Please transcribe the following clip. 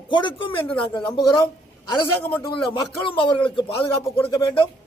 கொடுக்கும் என்று நாங்கள் நம்புகிறோம். அரசாங்கம் மட்டுமல்ல, மக்களும் அவர்களுக்கு பாதுகாப்பு கொடுக்க வேண்டும்.